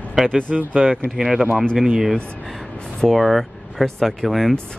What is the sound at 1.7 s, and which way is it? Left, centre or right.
Speech, centre.